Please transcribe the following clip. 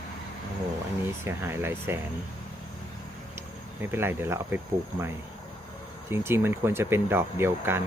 โอ้โห อันนี้เสียหายหลายแสน ไม่เป็นไร เดี๋ยวเราเอาไปปลูกใหม่ จริง ๆ มันควรจะเป็นดอกเดียวกัน